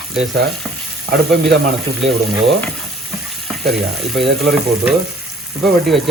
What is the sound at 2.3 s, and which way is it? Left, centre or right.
Speech, centre.